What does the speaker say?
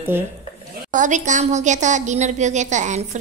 तो अभी काम हो गया था, डिनर भी हो गया था एंड।